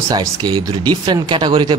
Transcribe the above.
সাইটসকে এই দুটি ডিফারেন্ট ক্যাটাগরিতে।